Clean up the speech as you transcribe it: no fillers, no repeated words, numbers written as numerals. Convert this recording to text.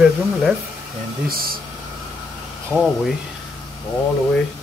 Bedroom left, and this hallway all the way.